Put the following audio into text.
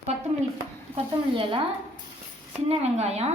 கொத்தமல்லி இலை, சின்ன வெங்காயம்.